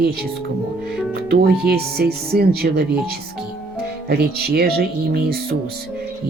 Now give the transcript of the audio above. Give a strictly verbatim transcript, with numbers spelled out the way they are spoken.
Человеческому, кто есть сей Сын Человеческий? Рече же им Иисус: